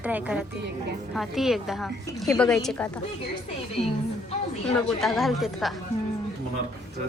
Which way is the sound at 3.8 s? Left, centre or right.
Centre.